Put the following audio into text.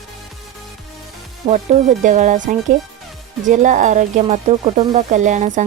ಒಟ್ಟು ಹುದ್ದೆಗಳ ಸಂಖ್ಯೆ: ಜಿಲ್ಲಾ ಆರೋಗ್ಯ ಮತ್ತು ಕುಟುಂಬ ಕಲ್ಯಾಣ ಸಂಘ.